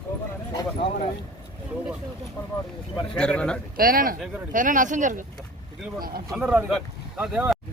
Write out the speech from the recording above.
పెదనాన్న, పెదనాన్న, అసలు జరుగు. అందరు రాదు.